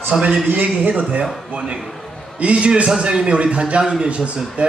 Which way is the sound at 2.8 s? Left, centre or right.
Right.